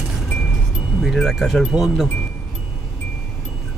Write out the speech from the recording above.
Mire la casa al fondo.